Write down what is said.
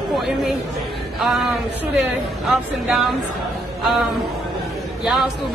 Supporting me through the ups and downs. Y'all stood.